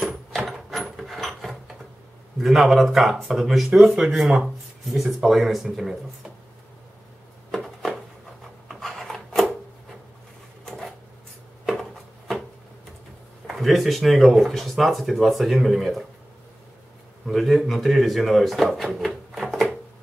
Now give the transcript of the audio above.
Длина воротка под 1/4 дюйма 10,5 сантиметров. Две свечные головки 16 и 21 миллиметр. Внутри резиновые вставки идут.